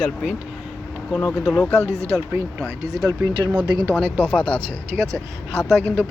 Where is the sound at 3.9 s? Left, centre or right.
Centre.